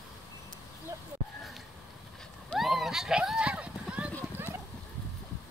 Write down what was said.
Bou resgate.